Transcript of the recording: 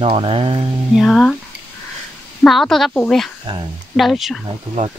Nó nè. Dạ. Mà tôi gặp bố về. À. Đợi. Nó tôi lo.